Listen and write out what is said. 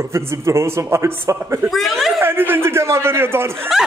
Muffins and throw some ice on it. Really? Anything to get my video done.